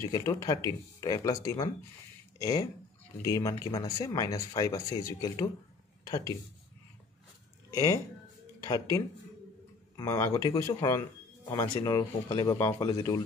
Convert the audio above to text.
Equal to 13। তো A plus D মান, এ ডিৰ মান কিমান আছে? -5 আছে, is equal to 13। A 13, মই আগতেই কৈছোঁ, হৰণ সমান চিহ্নৰ সোঁফালে বা বাওঁফালে যিটো।